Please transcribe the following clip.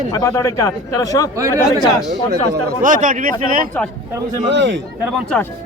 আর 12 টাকা 1350 1350 1350 1350।